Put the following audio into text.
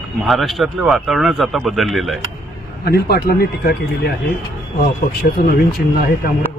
महाराष्ट्रातलं वातावरणच आता बदललेलं आहे. अनिल पाटलांनी टीका केलेली आहे, पक्षाचं नवीन चिन्ह आहे त्यामुळे.